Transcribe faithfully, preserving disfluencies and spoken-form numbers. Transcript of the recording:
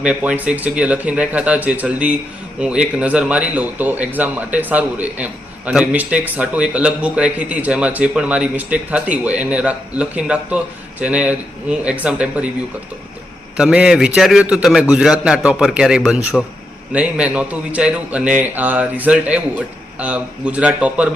મેં પોઈન્ટ્સ એક જગ્યાએ લખીને રાખ્યા હતા, જે જલ્દી હું એક નજર મારી લઉં તો એક્ઝામ માટે સારું રહે એમ. અને મિસ્ટેક્સ હાટું એક અલગ બુક રાખી હતી, જેમાં જે પણ મારી મિસ્ટેક થતી હોય એને રા- લખીને રાખતો, જેને હું એક્ઝામ ટાઈમ પર રિવ્યૂ કરતો હતો. તમે વિચાર્યું હતું તમે ગુજરાતના ટોપર ક્યારેય બનશો? નહીં, મેં નહોતું વિચાર્યું અને આ રિઝલ્ટ આવ્યું, આ ગુજરાત ટોપર.